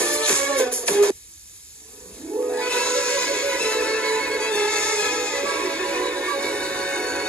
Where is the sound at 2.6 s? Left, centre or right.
Left.